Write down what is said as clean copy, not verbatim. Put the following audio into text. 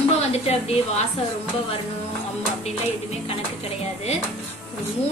ரொம்ப வந்துட்டு அப்படியே வாசம் ரொம்ப வரணும் அப்படின்லாம் எதுவுமே கணக்கு கிடையாது. ஒரு